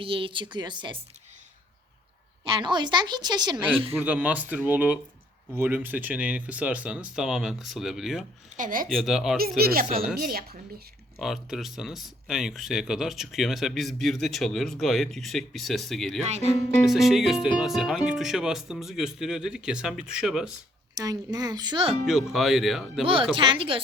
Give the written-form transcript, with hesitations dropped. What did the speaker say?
Seviyeye çıkıyor ses. Yani o yüzden hiç şaşırmayın. Evet, burada Master Volume seçeneğini kısarsanız tamamen kısılabiliyor. Evet. Ya da Biz bir yapalım, bir yapalım, bir. Arttırırsanız en yükseğe kadar çıkıyor. Mesela biz birde çalıyoruz. Gayet yüksek bir sesle geliyor. Aynen. Mesela şeyi göstereyim Asya. Hangi tuşa bastığımızı gösteriyor dedik ya. Sen bir tuşa bas. Hangi? Ne, şu. Yok, hayır ya. Demoyu kapat. Bu kendi.